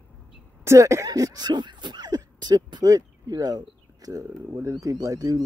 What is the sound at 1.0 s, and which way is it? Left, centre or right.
Speech, right.